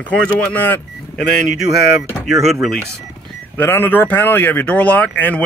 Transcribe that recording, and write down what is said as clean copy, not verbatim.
Coins and whatnot. And then you do have your hood release. Then on the door panel, you have your door lock and